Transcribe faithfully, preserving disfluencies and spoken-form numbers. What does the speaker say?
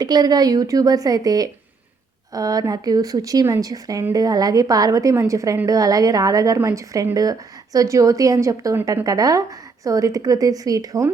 పర్టికులర్గా యూట్యూబర్స్ అయితే నాకు సుచి మంచి ఫ్రెండ్, అలాగే పార్వతి మంచి ఫ్రెండ్, అలాగే రాధా గారు మంచి ఫ్రెండ్, సో జ్యోతి అని చెప్తూ ఉంటాను కదా. So రితికృతి sweet home.